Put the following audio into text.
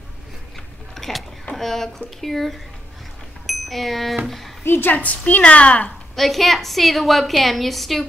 Okay, click here. And Fidget spinner. They can't see the webcam, you stupid.